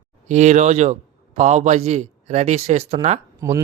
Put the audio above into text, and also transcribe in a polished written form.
ఈరోజు పావు బజ్జీ రెడీ చేస్తున్నా. ముందు.